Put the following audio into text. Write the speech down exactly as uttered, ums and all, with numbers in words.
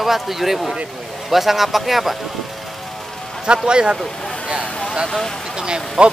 Apa? Tujuh ribu. Bahasa ngapaknya apa? Satu aja satu. Ya, satu pitung ewu. Oh.